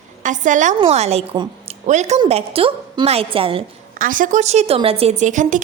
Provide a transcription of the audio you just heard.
আসসালামু আলাইকুম, welcome back to my channel. আশা করছি তোমরা যে যেখান থেকে।